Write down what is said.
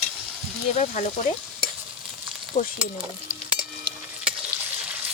দিয়ে এবার ভালো করে কষিয়ে নেব।